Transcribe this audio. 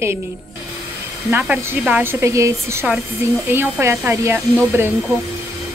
M. Na parte de baixo eu peguei esse shortzinho em alfaiataria no branco.